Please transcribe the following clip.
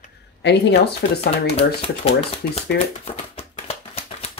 Anything else for the Sun in reverse for Taurus, please, Spirit?